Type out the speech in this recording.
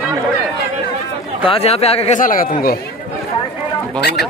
तो आज यहाँ पे आकर कैसा लगा तुमको? बहुत।